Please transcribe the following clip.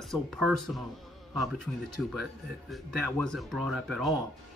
So personal between the two, but that wasn't brought up at all.